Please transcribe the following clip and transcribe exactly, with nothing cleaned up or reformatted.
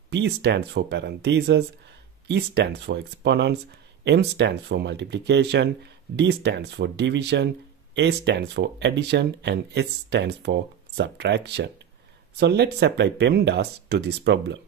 P stands for parentheses, E stands for exponents, M stands for multiplication, D stands for division, A stands for addition, and S stands for subtraction. So let's apply PEMDAS to this problem.